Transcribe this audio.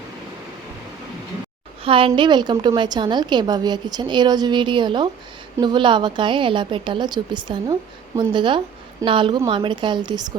Hi అండి, welcome to my channel K Bhavya kitchen. ఈరోజు వీడియోలో నువ్వుల ఆవకాయ ఎలా పెట్టాలో చూపిస్తాను. ముందుగా 4 మామిడికాయలు తీసుకున్నాను.